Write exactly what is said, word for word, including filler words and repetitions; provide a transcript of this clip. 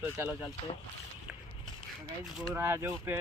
तो चलो चलते हैं। तो गाइस वो रहा जो पेड़।